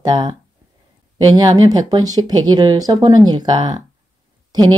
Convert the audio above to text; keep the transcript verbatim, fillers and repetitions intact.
없다. 왜냐하면 백 번씩 백일을 써보는 일과 대내.